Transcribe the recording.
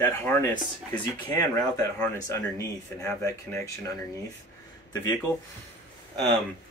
That harness, because you can route that harness underneath and have that connection underneath the vehicle.